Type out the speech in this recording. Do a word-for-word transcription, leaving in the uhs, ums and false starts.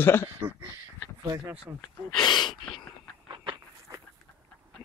Vielleicht noch so ein Sput.